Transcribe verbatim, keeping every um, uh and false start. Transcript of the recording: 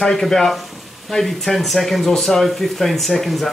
Take about maybe ten seconds or so, fifteen seconds at